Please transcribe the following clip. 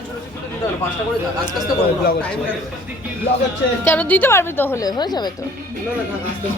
পাঁচটা করে থাক, আস্তে আস্তে করবো, টাইম লাগবে। কেন দিতে পারবি তো, হলে হয়ে যাবে তো। না না, থাক, আস্তে।